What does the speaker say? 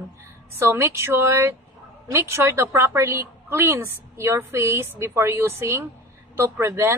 So make sure to properly cleanse your face before using to prevent.